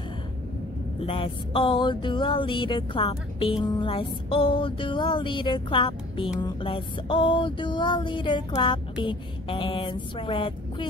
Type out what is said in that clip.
Let's all do a little clapping. Let's all do a little clapping. Let's all do a little clapping and spread.